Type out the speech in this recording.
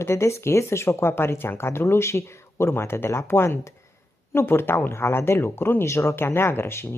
De deschis își făcu apariția în cadrul ușii, urmată de Lapointe. Nu purta un halat de lucru, nici rochia neagră și